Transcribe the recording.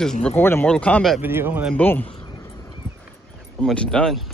Just record a Mortal Kombat video and then boom. Pretty much done.